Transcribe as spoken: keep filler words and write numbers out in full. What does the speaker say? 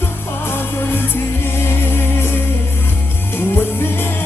ก็พอกันที วันนี้